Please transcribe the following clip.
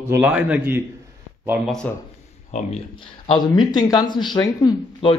Solarenergie, Warmwasser haben wir. Also mit den ganzen Schränken, Leute.